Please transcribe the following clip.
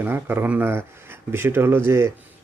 না, কারণ বিষয়টা হলো যে